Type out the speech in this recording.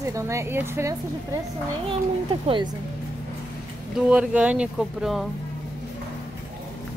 Viram, né? E a diferença de preço nem é muita coisa. Do orgânico pro...